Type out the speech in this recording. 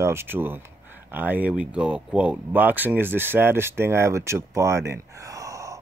Too. All right, here we go. A quote. Boxing is the saddest thing I ever took part in.